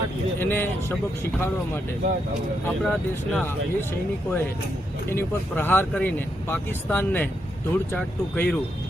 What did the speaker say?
એને સબક શીખવાડવા માટે આપણા દેશના વીર સૈનિકોએ એની ઉપર પ્રહાર કરીને પાકિસ્તાનને ધૂળ ચાટતું કર્યું.